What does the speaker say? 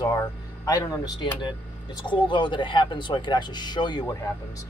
Are. I don't understand it. It's cool though that it happened so I could actually show you what happens.